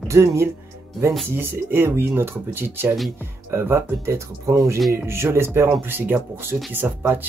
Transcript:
2026. Et oui, notre petit Xavi va peut-être prolonger, je l'espère. En plus les gars, pour ceux qui savent pas,